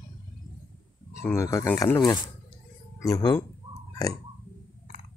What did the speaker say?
Mọi người coi cận cảnh luôn nha. Nhiều hướng. Đây.